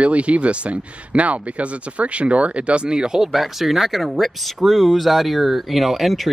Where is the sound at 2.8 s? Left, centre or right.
Right.